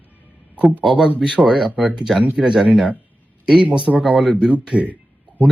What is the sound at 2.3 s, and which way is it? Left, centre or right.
Speech, centre.